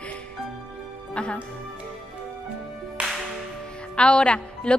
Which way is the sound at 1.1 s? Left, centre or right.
Left.